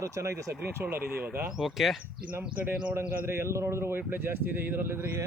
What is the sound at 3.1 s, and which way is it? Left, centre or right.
Speech, right.